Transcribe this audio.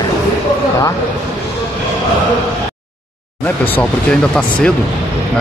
Tá? Né, pessoal, porque ainda tá cedo, né?